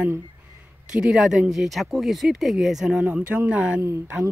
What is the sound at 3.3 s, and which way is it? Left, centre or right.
Speech, right.